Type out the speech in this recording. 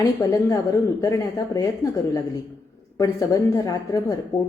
आणि पलंगावरून उतरण्याचा प्रयत्न करू लागली. पण सबंध रात्रभर पोट.